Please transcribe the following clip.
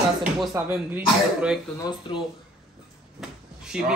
Ca să pot să avem grijă de proiectul nostru. Și